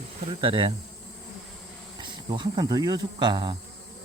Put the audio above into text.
8월 달에 요거 한 칸 더 이어줄까?